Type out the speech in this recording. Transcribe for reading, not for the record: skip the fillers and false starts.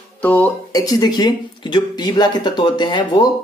तो एक चीज देखिए कि जो पी ब्लॉक के तत्व होते हैं वो